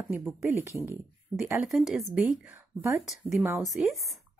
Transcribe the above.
अपनी बुक पे लिखेंगे। The elephant is big but the mouse is.